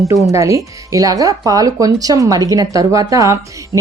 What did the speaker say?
ఉంటూ ఉండాలి. ఇలాగా పాలు కొంచెం మరిగిన తరువాత.